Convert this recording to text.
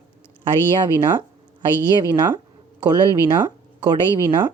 அரியா வினா, ஐய வினா, கொழல் வினா, கொடை வினா.